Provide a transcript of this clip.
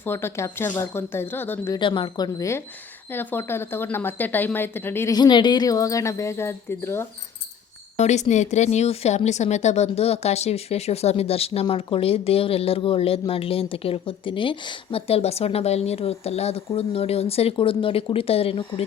Photo capture ಮಾಡ್ಕೊತಾಯಿದ್ರು. ಅದೊಂದು video ಮಾಡ್ಕೊಂಡ್ವಿ. ಎಲ್ಲ ಫೋಟೋ ಎಲ್ಲ ತೊಗೊಂಡು ನಮ್ಮ ಮತ್ತೆ ಟೈಮ್ ಆಯ್ತು, ನಡೀರಿ ನಡೀರಿ ಹೋಗೋಣ ಬೇಗ ಅಂತಿದ್ರು. ನೋಡಿ ಸ್ನೇಹಿತರೆ, ನೀವು ಫ್ಯಾಮ್ಲಿ ಸಮೇತ ಬಂದು ಕಾಶಿ ವಿಶ್ವೇಶ್ವರ ಸ್ವಾಮಿ ದರ್ಶನ ಮಾಡ್ಕೊಳ್ಳಿ. ದೇವ್ರೆಲ್ಲರಿಗೂ ಒಳ್ಳೇದು ಮಾಡಲಿ ಅಂತ ಕೇಳ್ಕೊತೀನಿ. ಮತ್ತು ಅಲ್ಲಿ ಬಸವಣ್ಣ ಬಾಯಲ್ಲಿ ನೀರು ಬರುತ್ತಲ್ಲ, ಅದು ಕುಡಿದು ನೋಡಿ, ಒಂದ್ಸರಿ ಕುಡಿದು ನೋಡಿ. ಕುಡಿತಾ ಇದ್ರೆ ಇನ್ನೂ ಕುಡಿತಾ.